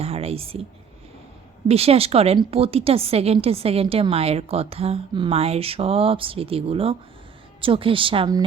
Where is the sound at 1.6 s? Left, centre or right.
Right.